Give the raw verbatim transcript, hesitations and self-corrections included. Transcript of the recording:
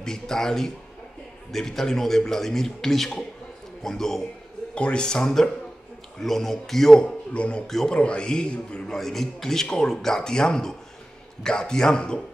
Vitali, de Vitali no, de Vladimir Klitschko, cuando Corey Sanders lo noqueó, lo noqueó, pero ahí Vladimir Klitschko gateando, gateando.